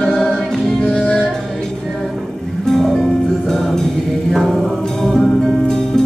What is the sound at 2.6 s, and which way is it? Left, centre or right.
Music, centre.